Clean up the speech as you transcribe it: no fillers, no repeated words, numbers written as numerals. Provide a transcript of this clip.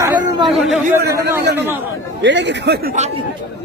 এটা কি?